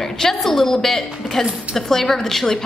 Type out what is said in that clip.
Just a little bit because the flavor of the chili